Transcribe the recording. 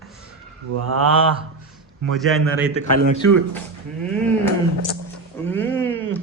वा, मजा येणार आहे इथं खायला नक्षू.